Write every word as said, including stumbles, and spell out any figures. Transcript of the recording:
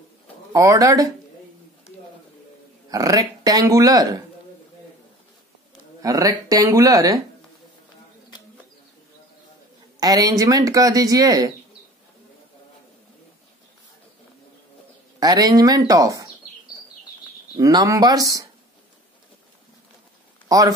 Ordered rectangular rectangular arrangement कह दीजिए, arrangement of numbers और।